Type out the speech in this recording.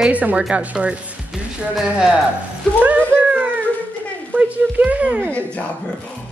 Some workout shorts. You shouldn't have. Topper! What'd you get? What did we get, Topper?